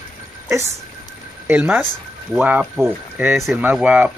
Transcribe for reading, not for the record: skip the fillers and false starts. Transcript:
Es el más guapo, es el más guapo.